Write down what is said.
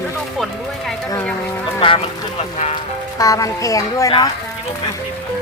ฤดูฝนด้วยไงก็เลยยังไม่ แล้วปลามันขึ้นราคา ปลามันแพงด้วยเนาะ กิโล80